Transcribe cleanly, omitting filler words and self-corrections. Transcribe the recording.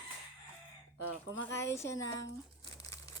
Oh, kumakain siya ng